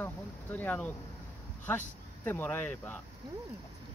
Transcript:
本当に走ってもらえれば。